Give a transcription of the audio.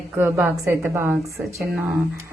Box అయితే box, చిన్న.